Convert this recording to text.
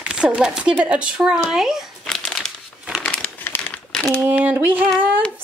So let's give it a try. And we have